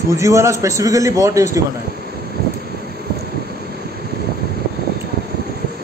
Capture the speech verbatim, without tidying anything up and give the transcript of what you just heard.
सूजी वाला स्पेसिफिकली बहुत टेस्टी बना है।